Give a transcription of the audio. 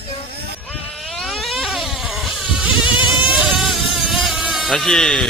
다시.